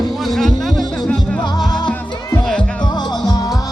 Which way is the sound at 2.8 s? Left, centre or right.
Left.